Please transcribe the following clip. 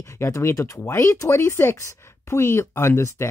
You have to wait until 2026. Please understand.